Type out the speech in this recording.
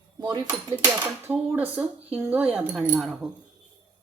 मोहरी फुटली की आपण थोडंसं हिंग यात घालणार आहोत.